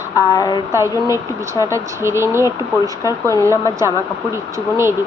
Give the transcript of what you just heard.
আর তাই জন্য একটু বিছানাটা ঝেড়ে নিয়ে একটু পরিষ্কার করে নিলাম। আর জামা কাপড় একটুখানি এদিক।